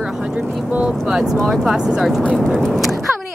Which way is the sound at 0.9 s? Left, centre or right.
Centre.